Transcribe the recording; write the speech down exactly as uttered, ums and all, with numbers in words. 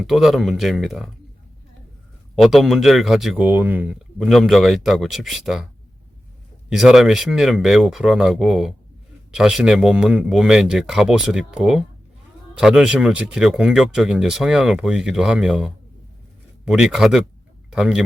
또 다른 문제입니다. 어떤 문제를 가지고 온 문점자가 있다고 칩시다. 이 사람의 심리는 매우 불안하고 자신의 몸은 몸에 이제 갑옷을 입고 자존심을 지키려 공격적인 이제 성향을 보이기도 하며 물이 가득 담긴.